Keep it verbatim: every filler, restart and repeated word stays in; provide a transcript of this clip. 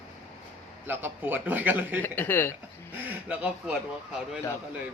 เราก็ปวดด้วยกันเลย เราก็ปวดหัวเข่าด้วยเราก็เลย